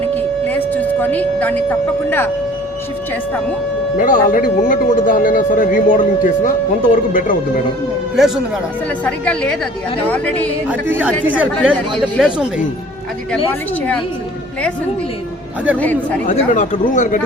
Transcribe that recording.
మనకి ప్లేస్ చూసుకొని దాన్ని తప్పకుండా షిఫ్ట్ చేస్తాము. మేడం, ఆల్రెడీ ఉన్నటువంటి దాన్నైనా సరే రీమోడలింగ్ చేసినా కొంతవరకు బెటర్ అవుతుంది మేడం. ప్లేస్ ఉంది మేడం. అసలు సరిగ్గా లేదు అది. అది ఆల్రెడీ అది తీసేయాలి. ప్లేస్ అంటే ప్లేస్ ఉంది. అది డెమాలిష్ చేయాల్సింది. ప్లేస్ ఉంది. అదే రూమ్. లేదు సరిగ్గా. అదే మేడం, అక్కడ రూమ్ కానీ.